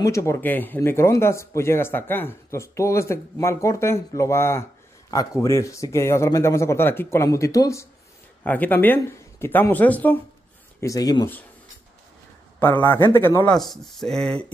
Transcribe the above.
Mucho porque el microondas pues llega hasta acá. Entonces todo este mal corte lo va a cubrir. Así que ya solamente vamos a cortar aquí con la multitools. Aquí también quitamos esto y seguimos. Para la gente que no las